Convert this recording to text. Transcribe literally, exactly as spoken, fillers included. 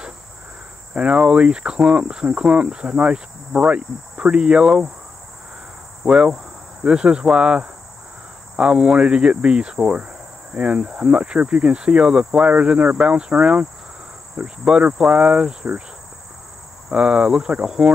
And all these clumps and clumps of nice bright pretty yellow. Well, this is why I wanted to get bees for. And I'm not sure if you can see all the flowers in there bouncing around. There's butterflies, there's uh, looks like a hornet.